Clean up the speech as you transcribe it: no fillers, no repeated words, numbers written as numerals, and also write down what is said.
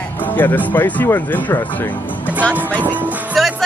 Yeah, the spicy one's interesting. It's not spicy. So it's